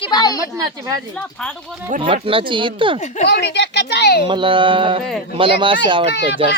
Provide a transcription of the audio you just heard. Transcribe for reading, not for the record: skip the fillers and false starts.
मटणाची भाजी. मटणाची इथं मला मला मासे आवडतात जास्त.